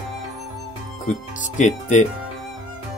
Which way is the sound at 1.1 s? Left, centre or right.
Left.